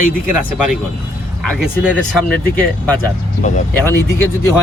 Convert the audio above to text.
এইদিকে আছে বাড়িঘর, আগে ছিল এদের সামনের দিকে বাজার, এখন এদিকে যদি হয়।